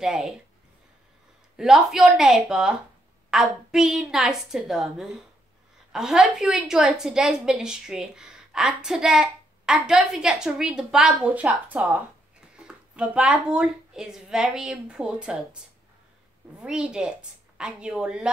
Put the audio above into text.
Today. Love your neighbor and be nice to them. I hope you enjoyed today's ministry, and don't forget to read the Bible chapter. The Bible is very important. Read it and you will learn.